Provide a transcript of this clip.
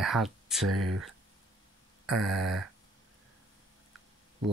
Had to